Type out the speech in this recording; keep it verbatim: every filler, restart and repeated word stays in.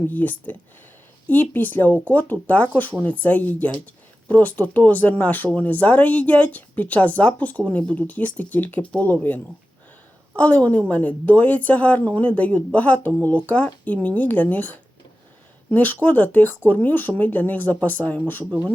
Їсти. І після окоту також вони це їдять. Просто того зерна, що вони зараз їдять, під час запуску вони будуть їсти тільки половину. Але вони в мене дояться гарно, вони дають багато молока, і мені для них не шкода тих кормів, що ми для них запасаємо, щоб вони.